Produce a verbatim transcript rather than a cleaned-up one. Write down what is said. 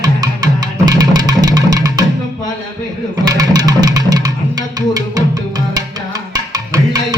இன்னும் பல பேரு பிறந்தான், அன்னக்கூறு போட்டு மறைஞ்சான் வெள்ளை.